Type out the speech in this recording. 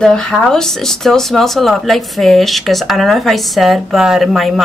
The house still smells a lot like fish because I don't know if I said, but my